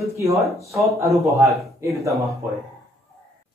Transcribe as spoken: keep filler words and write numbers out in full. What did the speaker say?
কি হয়? চ'ত আৰু বহাগ এই দুটা মাহ পৰে।